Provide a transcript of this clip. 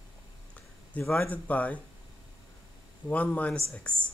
divided by 1 minus x.